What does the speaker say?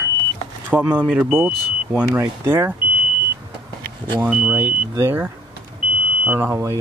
12 millimeter bolts, one right there, one right there. I don't know how well you